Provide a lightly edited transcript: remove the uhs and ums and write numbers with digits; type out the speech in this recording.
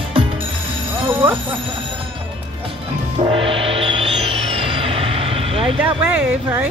Oh, whoops. Ride that wave, right?